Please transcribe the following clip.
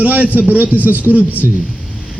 Збирається боротися з корупцією.